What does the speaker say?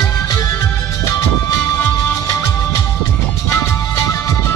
(no speech)